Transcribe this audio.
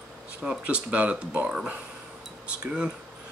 Stop just about at the barb. Looks good.